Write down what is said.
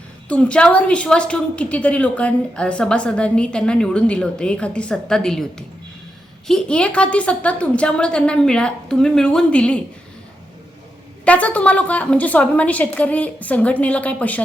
तुमच्यावर विश्वास ठेवून कितीतरी सभासदांनी त्यांना निवडून दिलं होतं, एक हाती सत्ता दिली होती. ही एक हाती सत्ता तुमच्यामुळे त्यांना तुम्ही मिळवून दिली, त्याचा तुम्हाला का म्हणजे स्वाभिमानी शेतकरी संघटनेला काय पश्चाताप?